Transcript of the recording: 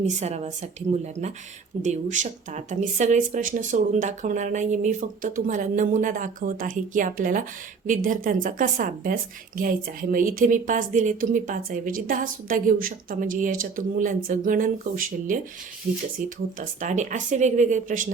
सरावासाठी मुलांना देऊ शकता. आता मी सगळेच प्रश्न सोडून दाखवणार नाही, मी फक्त तुम्हाला नमुना दाखवत आहे की आपल्याला विद्यार्थ्यांचा कसा अभ्यास घ्यायचा आहे. मग इथे मी 5 दिले, तुम्ही 5 ऐवजी 10 सुद्धा घेऊ शकता. म्हणजे याच्यातून मुलांचं गणन कौशल्य विकसित होत असतं आणि असे वेगवेगळे प्रश्न.